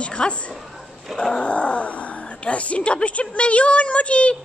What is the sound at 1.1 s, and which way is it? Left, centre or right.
Speech, centre.